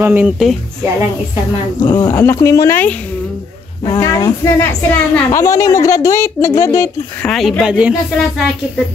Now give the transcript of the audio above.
Pamente. Siya lang isa man. Oh, anak ni mo, Nay? Mag-college na na sila, ma'am. Amo ni mo graduate, nag-graduate. Ah, iba din. Na sila sa Kito.